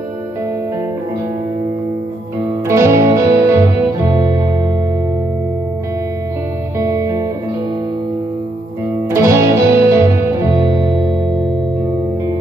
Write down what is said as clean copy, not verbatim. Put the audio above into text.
(no speech)